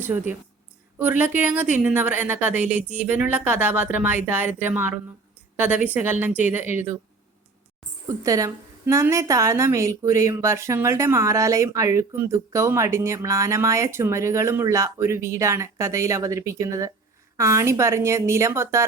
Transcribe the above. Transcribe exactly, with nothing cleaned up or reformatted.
ചോദ്യം: ഉരുളക്കിഴങ്ങ് തിന്നുന്നവർ എന്ന കഥയിലെ ജീവനുള്ള കഥാപാത്രമായി ദാരിദ്ര്യം മാറുന്നു. കഥ വിശകലനം ചെയ്ത് എഴുതൂ. ഉത്തരം: നന്നേ താഴ്ന്ന മേൽക്കൂരയും വർഷങ്ങളുടെ മാറാലയും അഴുക്കും ദുഃഖവും അടിഞ്ഞ് മ്ലാനമായ ചുമരുകളുമുള്ള ഒരു വീടാണ് കഥയിൽ അവതരിപ്പിക്കുന്നത്. ആണി പറഞ്ഞ് നിലം പൊത്താ.